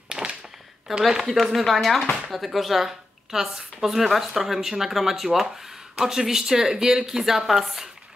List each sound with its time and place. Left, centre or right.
0.1 s a sound: right
1.0 s speech: centre
1.3 s speech: centre